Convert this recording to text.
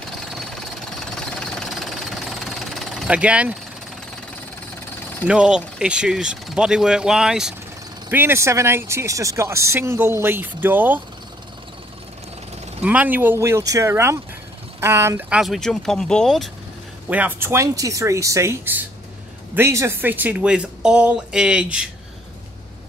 Again, no issues bodywork wise. Being a 780, it's just got a single leaf door, manual wheelchair ramp, and as we jump on board, we have 23 seats. These are fitted with all age.